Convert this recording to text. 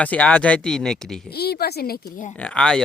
પાછી આ જાતી નીકળી છે. ઈ પાસે નીકળી, હા. આ.